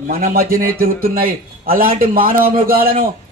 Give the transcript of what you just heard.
మన మధ్యనే తిరుగుతున్నాయి. అలాంటి మానవ మృగాలను